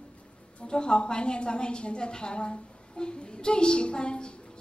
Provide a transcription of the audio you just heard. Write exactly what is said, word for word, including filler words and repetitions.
我就好怀念咱们以前在台湾，最喜欢。